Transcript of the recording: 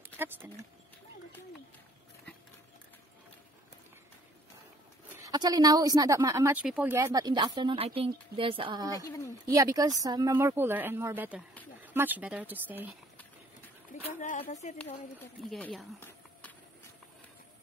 That's the Actually, now it's not that much people yet, but in the afternoon, I think there's In the evening. Yeah, because more cooler and more better. Yeah. Much better to stay. Because the seat is already better. Yeah.